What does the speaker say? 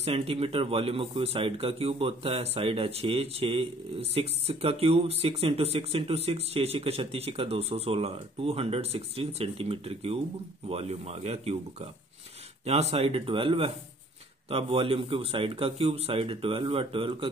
Centimetre volume cube side का cube होता है, साइड है 6 6 6 का cube, 6 into 6 into 6, 6 6 का 36 का 216, 216 centimetre cube volume आ गया क्यूब का। यहाँ साइड 12 है, तो अब volume cube side का क्यूब, साइड 12 है, 12 का।